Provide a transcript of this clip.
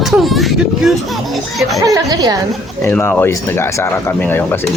Cute talaga yan. Ayun mga koys, nag-aasara kami ngayon kasi.